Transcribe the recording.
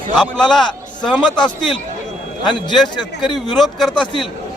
आपल्याला सहमत असतील आणि जे शेतकरी विरोध करत असतील.